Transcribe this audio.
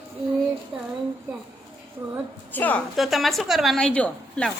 2, 3, 4, 5, 6. તો તમારે શું કરવાનું? અહીં જો, લાવો.